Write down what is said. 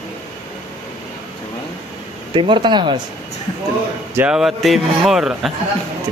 Timur Tengah, Mas. Jawa Timur.